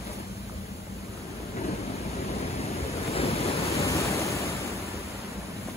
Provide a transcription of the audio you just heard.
(no speech)